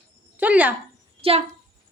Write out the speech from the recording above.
চল যা, যা।